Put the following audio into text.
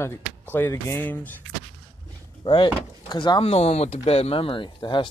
To play the games, right? Because I'm the one with the bad memory that has